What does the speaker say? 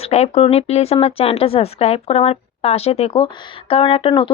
Subscribe করোনি, please আমার চ্যানেলটা সাবস্ক্রাইব করে আমার পাশে থেকো, কারণ একটা নতুন।